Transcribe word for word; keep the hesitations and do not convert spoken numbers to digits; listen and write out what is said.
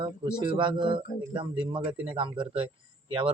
कृषी विभाग एकदम धीम्म गतीने काम करतोय यावर.